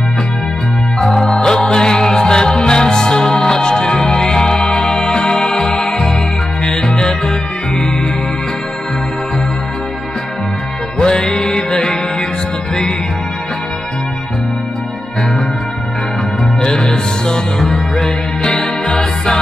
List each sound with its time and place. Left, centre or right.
0.9 s music: centre
11.0 s music: centre
16.6 s music: centre